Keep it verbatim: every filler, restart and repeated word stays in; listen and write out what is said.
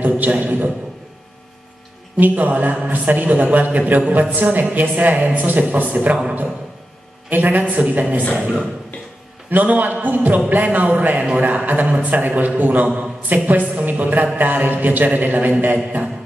Gelido. Nicola, assalito da qualche preoccupazione, chiese a Enzo se fosse pronto. E il ragazzo divenne serio. Non ho alcun problema o remora ad ammazzare qualcuno, se questo mi potrà dare il piacere della vendetta.